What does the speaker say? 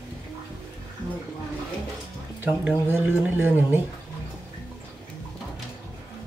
ចង់ដឹងវាលឿននេះលឿនយ៉ាងនេះ។